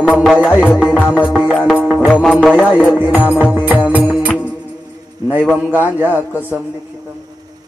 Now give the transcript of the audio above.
रोमंबयायती नामतियान रोमंबयायती नामतियान नैवं गांजा कसम लिखितम.